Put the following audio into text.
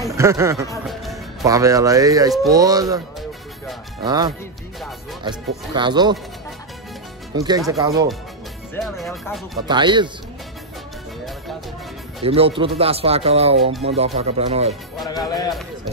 Favela aí, a esposa. Hã? A esposa casou? Com quem que você casou? Ela casou. Com a Thaís? Ela casou comigo. E o meu truta das facas lá, ó, mandou a faca pra nós. Bora, galera.